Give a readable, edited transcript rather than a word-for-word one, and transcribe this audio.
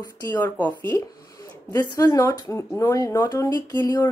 Tea or coffee. This will not only kill your